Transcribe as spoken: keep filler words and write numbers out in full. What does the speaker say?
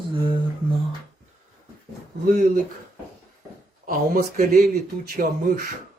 Зерна. Лилик. А у москалей летучая мышь.